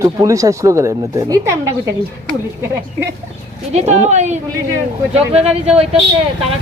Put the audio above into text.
তো পুলিশ আসলো কেন এমনিতে? আমরা কইতারি পুলিশ। এটি তো ওই ঝগড়াঝাটি যে হইতেছে তারা।